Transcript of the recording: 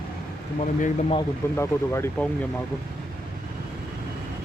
तुम्हाला मी एकदा मागून पण दाखवतो गाडी, पाहून घ्या मागून.